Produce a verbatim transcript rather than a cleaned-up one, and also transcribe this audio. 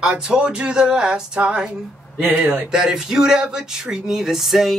I told you the last time Yeah, yeah, like that if you'd ever treat me the same.